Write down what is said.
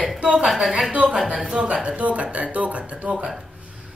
遠かったね、あれ遠かったね、遠かった、遠かった、遠かった、遠かった。